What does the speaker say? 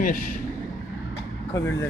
Kabirleri.